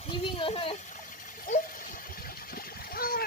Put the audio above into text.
นี่วิ่งเลยใช่ไหม